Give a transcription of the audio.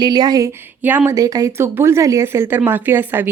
आहे. यामध्ये काही चूकभूल झाली असेल तर माफी असावी.